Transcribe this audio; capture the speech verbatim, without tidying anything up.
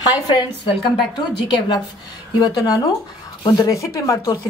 Hi friends, welcome back to G K vlogs. ಇವತ್ತು ನಾನು ಒಂದು ರೆಸಿಪಿ ಮಾಡಿ ತೋರಿಸ್ತೀನಿ.